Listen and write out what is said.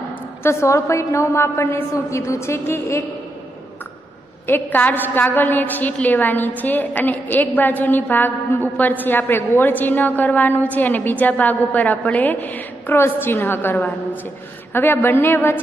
તો 16.9માં આપણને શું કીધું છે કે એક કાગળની એક શીટ લેવાની છે અને એક બાજુની ભાગ ઉપર છે આપણે ગોળ ચિહ્ન કરવાનું છે અને બીજા ભાગ ઉપર આપણે ક્રોસ ચિહ્ન કરવાનું છે. હવે આ બંને વચ્ચે